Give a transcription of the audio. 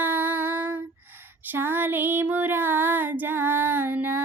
షాలేము రాజా నా.